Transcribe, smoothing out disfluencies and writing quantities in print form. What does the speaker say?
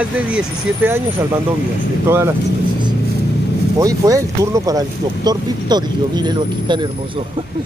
Más de 17 años salvando vidas de todas las especies. Hoy fue el turno para el doctor Victorio, mírelo aquí tan hermoso.